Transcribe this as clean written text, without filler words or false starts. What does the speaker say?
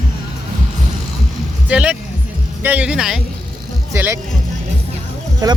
เสี่ยเล็ก แกอยู่ที่ไหน เสี่ยเล็ก